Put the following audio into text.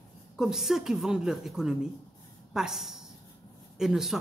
Comme ceux qui vendent leur économie passent et ne soient.